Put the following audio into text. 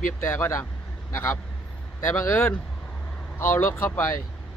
บีบแต่ก็ดังนะครับ แต่บังเอิญ เอารถเข้าไป